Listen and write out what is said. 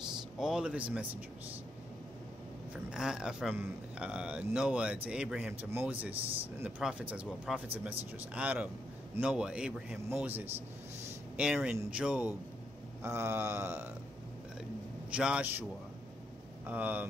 All of his messengers, from Noah to Abraham to Moses, and the prophets as well, prophets and messengers, Adam, Noah, Abraham, Moses, Aaron, Job, Joshua,